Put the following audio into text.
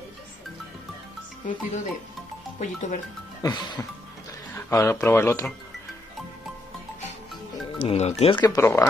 Me pido de pollito verde. Ahora prueba el otro. No tienes que probar.